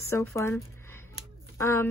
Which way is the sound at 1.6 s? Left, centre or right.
Centre.